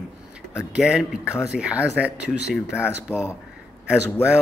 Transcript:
Again, because he has that two-seam fastball as well.